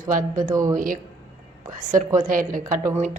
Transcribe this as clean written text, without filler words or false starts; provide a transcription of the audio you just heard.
સ્વાદ બધો એક સરખો થાય એટલે ખાટો મીઠો.